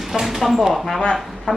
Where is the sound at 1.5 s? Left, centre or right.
Left.